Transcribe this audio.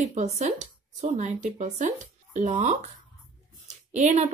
Percent. So 90% log A naught.